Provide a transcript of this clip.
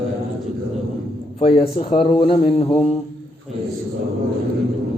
ഫയസ്ഖറൂന മിൻഹും.